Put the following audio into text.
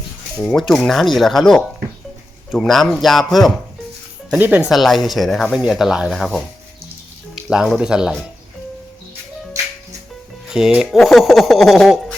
โอ้โหจุ่มน้ำอีกแล้วครับลูก จุ่มน้ำยาเพิ่ม อันนี้เป็นสไลด์เฉยๆนะครับ ไม่มีอันตรายนะครับผม ล้างรถด้วยสไลด์โอเค โอ้โห